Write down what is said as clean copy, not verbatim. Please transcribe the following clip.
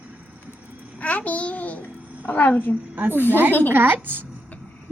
Abi. Al abicim. Asel kaç?